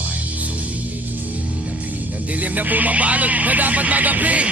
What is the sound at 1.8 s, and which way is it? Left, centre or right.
Music, right.